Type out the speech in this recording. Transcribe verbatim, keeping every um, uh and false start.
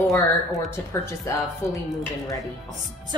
Or, or to purchase a fully move-in ready home. So.